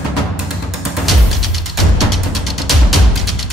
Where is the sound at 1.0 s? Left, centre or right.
Centre.